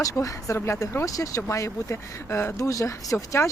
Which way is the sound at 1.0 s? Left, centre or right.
Left.